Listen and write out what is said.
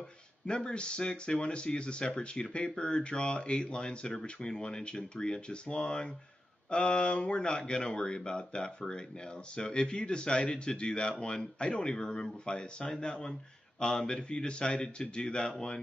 Number 6, they want us to use a separate sheet of paper, draw 8 lines that are between 1 inch and 3 inches long. We're not going to worry about that for right now. So if you decided to do that one, I don't even remember if I assigned that one, but if you decided to do that one,